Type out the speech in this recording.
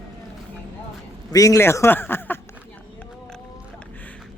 วิ่งเร็ว